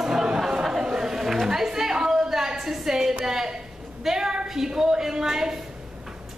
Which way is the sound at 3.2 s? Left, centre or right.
Centre.